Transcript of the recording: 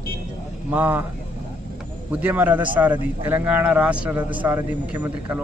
మా ఉద్యమ రథసారథి, తెలంగాణ రాష్ట్ర రథసారథి ముఖ్యమంత్రి.